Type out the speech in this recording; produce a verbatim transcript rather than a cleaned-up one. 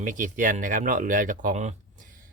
ไม่กี่เซียนนะครับเนาะเหลือจากของ